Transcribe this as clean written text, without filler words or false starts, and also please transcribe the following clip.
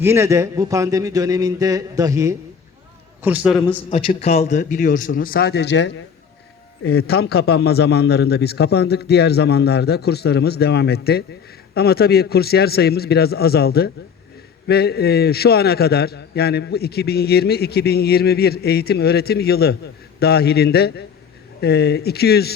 Yine de bu pandemi döneminde dahi kurslarımız açık kaldı biliyorsunuz. Sadece tam kapanma zamanlarında biz kapandık. Diğer zamanlarda kurslarımız devam etti. Ama tabii kursiyer sayımız biraz azaldı. Ve şu ana kadar, yani bu 2020-2021 eğitim öğretim yılı dahilinde 200